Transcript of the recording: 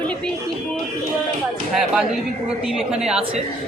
কি পুরো টিম? হ্যাঁ, পাণ্ডুলিপির পুরো টিম এখানে আছে।